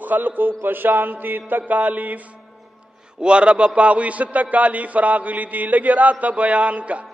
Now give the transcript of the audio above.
خلقو پشانتی تکالیف۔ ورب پاغوی څه تکالیف راغلی دي، لږ راته بیان کا۔